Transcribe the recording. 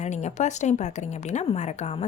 நீங்கள் first time பார்க்குறீங்க அப்படின்னா மறக்காமல்.